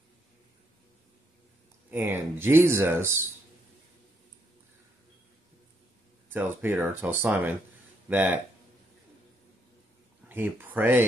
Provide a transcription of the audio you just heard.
And Jesus tells Peter, tells Simon, that he